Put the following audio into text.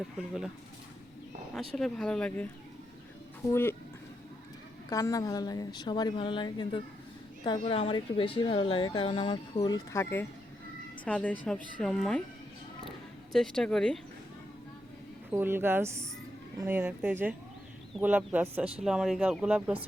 ফুলগুলো আসলে ভালো লাগে। ফুল কান্না ভালো লাগে, সবারই ভালো লাগে, কিন্তু তারপরে আমার একটু বেশি ভালো লাগে, কারণ আমার ফুল থাকে ছাদে সব সময়। চেষ্টা করি ফুল গাছ মানে রাখতে। যে গোলাপ গাছ, আসলে আমার এই গোলাপ গাছটা।